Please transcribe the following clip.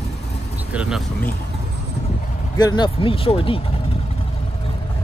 It's good enough for me. Good enough for me, sure deep.